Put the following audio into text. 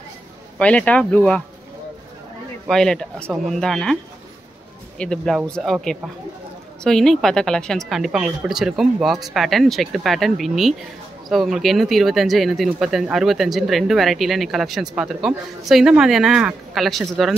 வயலட்டா ப்ளூவா? Violet. So முந்தான, இது blouse. ஓகேப்பா. ஸோ இன்றைக்கி பார்த்த கலெக்ஷன்ஸ் கண்டிப்பாக உங்களுக்கு பிடிச்சிருக்கும். Box pattern, checked pattern, Binny. So உங்களுக்கு 825, 835, 65ன்னு ரெண்டு வெரைட்டியில் இன்றைக்கி கலெக்ஷன்ஸ் பார்த்துருக்கோம். ஸோ இந்த மாதிரியான கலெக்ஷன்ஸ் தொடர்ந்து.